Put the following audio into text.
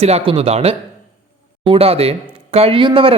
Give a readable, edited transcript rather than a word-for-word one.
മനസ്സിലാക്കുന്നതാണ്. കൂടാതെ കഴിയുന്നവരെല്ലാം.